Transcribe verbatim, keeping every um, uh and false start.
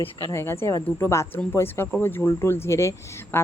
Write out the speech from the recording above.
পরিষ্কার হয়ে গেছে। এবার দুটো বাথরুম পরিষ্কার করবো, ঝুল টুল ঝেড়ে।